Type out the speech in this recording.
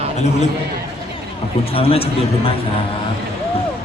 มาเร็วมาเร็ว ขอบคุณครับแม่ชมเรียนขอบคุณมากครับ